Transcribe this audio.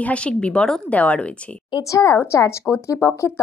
ঐতিহাসিক বিবরণ দেওয়া রয়েছে। এছাড়াও চার্চ কর্তৃপক্ষের।